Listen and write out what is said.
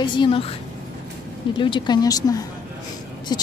Магазинах. И люди, конечно, сейчас.